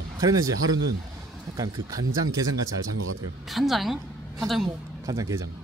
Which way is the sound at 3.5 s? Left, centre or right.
Centre.